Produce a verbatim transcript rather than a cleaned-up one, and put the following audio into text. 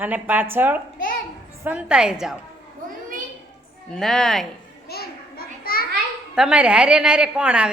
અને પાછળ સંતાઈ જાઓ. નહીં, તમારે હારે નારે કોણ આવે?